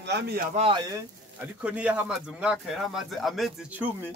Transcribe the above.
Umwami yabaye, ariko ntiyahamaze umwaka, yaramaze amezi 10.